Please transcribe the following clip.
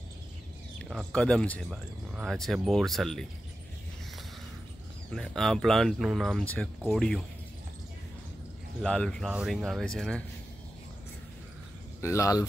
આ કદમ છે બાજુમાં, આ છે બોરસલ્લી અને આ પ્લાન્ટનું નામ છે કોડિયું. લાલ ફ્લાવરિંગ આવે છે ને, લાલ.